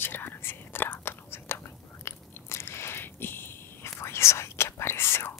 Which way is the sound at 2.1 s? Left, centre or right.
Left.